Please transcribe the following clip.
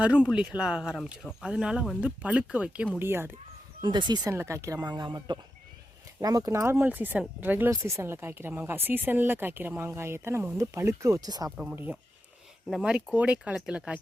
கரும்புள்ளிகளாக ஆக ஆரம்பிச்சிடும். அதனால வந்து பழுக்க வைக்க முடியாது இந்த சீசனில் காய்க்கிற மாங்காய் மட்டும். நமக்கு normal season, regular சீசனில் காய்க்கிற மாங்காய், சீசனில் காய்க்கிற மாங்காயை தான் நம்ம வந்து பழுக்க வச்சு சாப்பிட முடியும். இந்த மாதிரி கோடை காலத்தில்.